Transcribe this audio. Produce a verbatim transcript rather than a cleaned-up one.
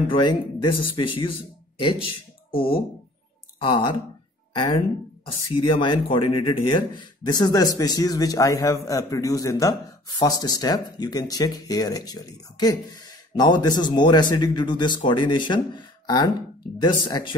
Drawing this species H O R and a cerium ion coordinated here. This is the species which I have uh, produced in the first step. You can check here actually. Okay. Now this is more acidic due to this coordination, and this actually